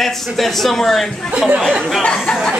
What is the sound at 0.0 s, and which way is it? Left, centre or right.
A man's voice, centre.